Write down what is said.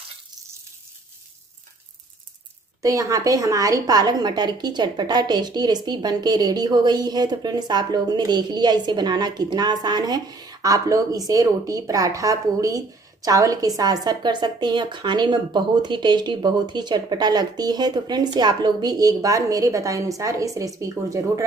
तो यहाँ पे हमारी पालक मटर की चटपटा टेस्टी रेसिपी बन के रेडी हो गई है। तो फ्रेंड्स, आप लोगों ने देख लिया इसे बनाना कितना आसान है। आप लोग इसे रोटी, पराठा, पूड़ी, चावल के साथ सर्व कर सकते हैं। खाने में बहुत ही टेस्टी, बहुत ही चटपटा लगती है। तो फ्रेंड्स, आप लोग भी एक बार मेरे बताए अनुसार इस रेसिपी को ज़रूर।